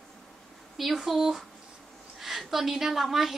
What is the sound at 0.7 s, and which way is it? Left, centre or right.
A woman's voice, centre.